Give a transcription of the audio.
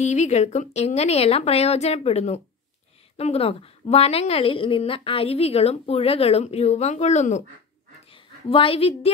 ജീവികൾക്കും എങ്ങനെയെല്ലാം പ്രയോജനപ്പെടുന്നു നമുക്ക് നോക്കാം. വനങ്ങളിൽ നിന്ന് അരുവികളും പുഴകളും രൂപം കൊള്ളുന്നു. വൈവിധ്യ.